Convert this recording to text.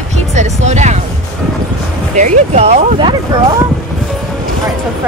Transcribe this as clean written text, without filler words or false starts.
Pizza to slow down. There you go. That a girl. All right, so.